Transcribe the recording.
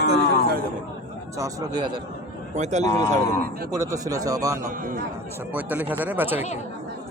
ছাড়ে দেবো। চাওয়া ছিল 2000। 45 হলে ছাড়ে দেবো। উপরে তো ছিল চাওয়া 52। আচ্ছা, 45,000-এ বেচা বিক্রি।